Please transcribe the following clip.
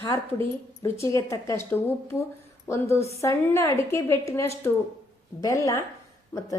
ಖಾರ ಪುಡಿ, ರುಚಿಗೆ ತಕ್ಕಷ್ಟು ಉಪ್ಪು, ಒಂದು ಸಣ್ಣ ಅಡಿಕೆ ಬೆಟ್ಟಿನಷ್ಟು ಬೆಲ್ಲ ಮತ್ತು.